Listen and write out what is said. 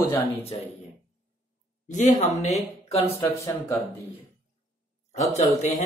हो जानी चाहिए। ये हमने कंस्ट्रक्शन कर दी है। अब चलते हैं।